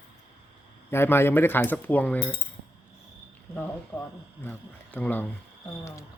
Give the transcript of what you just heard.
ย้ายมายังไม่ได้ขายสักพวงเลย รอก่อน นะครับต้องลอง ต้องลอง